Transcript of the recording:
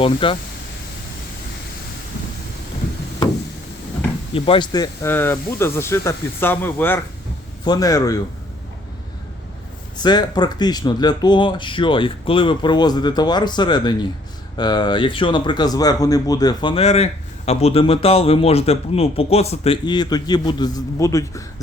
І бачите, буде зашита під самий верх фанерою. Це практично для того, що коли ви привозите товар всередині, якщо, наприклад, зверху не буде фанери, а буде метал, ви можете, ну, покоцати, і тоді будуть.